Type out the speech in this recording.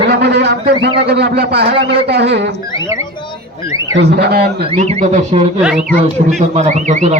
यामध्ये आमच्या संघाकडून आपल्या पाहायला मिळत आहे. त्याच दरम्यान नितीन दादा शेळके यांचा शुभ सन्मान आपण करतो.